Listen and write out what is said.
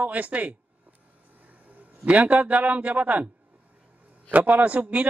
ST, diangkat dalam jabatan Kepala Subbidang.